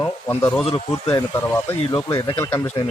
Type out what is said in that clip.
100 రోజులు పూర్తి అయిన తర్వాత ఈ లోపల ఎన్నికల కమిషన్.